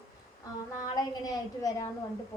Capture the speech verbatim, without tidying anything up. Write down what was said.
നാളെ ഇങ്ങനെ ആയിട്ട് വരാമെന്ന് പറഞ്ഞിട്ട്.